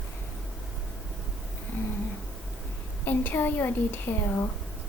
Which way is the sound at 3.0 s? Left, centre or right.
Left.